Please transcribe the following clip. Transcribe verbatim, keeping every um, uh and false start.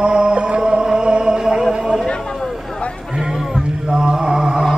Ing.